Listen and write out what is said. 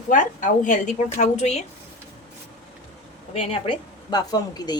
વાર આવું હેલ્ધી પણ ખાવું જોઈએ. હવે એને આપણે બાફવા મૂકી દઈએ.